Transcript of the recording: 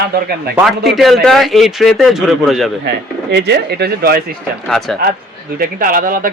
দরকার নাই, বাড়তি তেলটা এই ট্রেতে ঝরে পড়ে যাবে। হ্যাঁ, এই যে এটা হচ্ছে ড্রয় সিস্টেম। আচ্ছা। আর দুইটা কিন্তু আলাদা আলাদা।